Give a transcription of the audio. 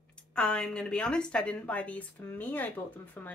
I'm going to be honest, I didn't buy these for me, I bought them for my